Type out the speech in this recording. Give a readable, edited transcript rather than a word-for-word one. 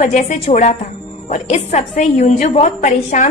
वजह से छोड़ा था और इस सब से यूंजो बहुत परेशान।